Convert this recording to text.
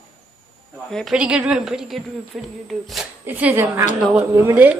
Alright, pretty good room, pretty good room, pretty good room. This isn't, I don't know what room it is.